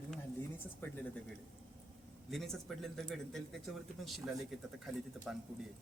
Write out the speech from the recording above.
हा लेणीचाच पडलेला दगड आहे, लेणीचाच पडलेला दगड आहे. त्याच्यावरती पण शिलालेख येतात. आता खाली तिथं पानपुडी आहे.